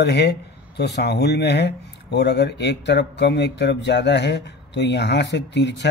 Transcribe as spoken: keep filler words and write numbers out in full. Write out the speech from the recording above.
है तो साहुल में है, और अगर एक तरफ कम एक तरफ ज़्यादा है तो यहाँ से तिरछा।